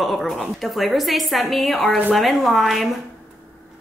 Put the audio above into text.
Overwhelmed. The flavors they sent me are lemon lime,